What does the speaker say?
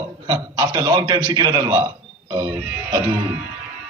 After long time ಸಿಕ್ಕಿರೋದಲ್ವಾ? ಅದು.